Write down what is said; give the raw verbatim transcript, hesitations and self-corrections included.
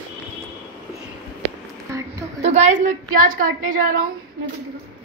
तो गाइस मैं प्याज काटने जा रहा हूँ। मेरे को दिखाओ।